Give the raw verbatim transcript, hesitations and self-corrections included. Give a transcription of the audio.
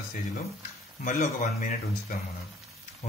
స్టేజ్లో మళ్ళీ ఒక వన్ మినిట్ ఉంచుతాం మనం.